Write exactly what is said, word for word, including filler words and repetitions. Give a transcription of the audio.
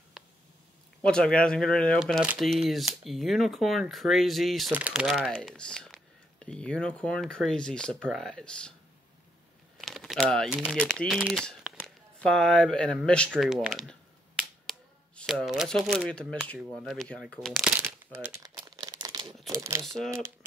What's up, guys? I'm getting ready to open up these Unicorn Crazy Surprise. The Unicorn Crazy Surprise. Uh, you can get these five and a mystery one. So let's hopefully we get the mystery one. That'd be kinda cool. But let's open this up.